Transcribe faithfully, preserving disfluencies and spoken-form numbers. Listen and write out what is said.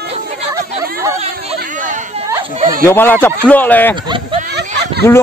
Ya malah ceblok le. Gulung.